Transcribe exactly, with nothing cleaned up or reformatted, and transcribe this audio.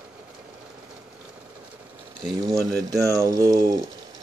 And you wanna download.